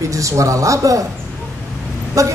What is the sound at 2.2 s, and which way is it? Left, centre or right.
Speech, right.